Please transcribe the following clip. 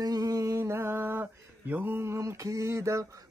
Ina yongam kida.